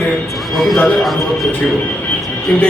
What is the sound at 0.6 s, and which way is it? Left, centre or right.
Speech, centre.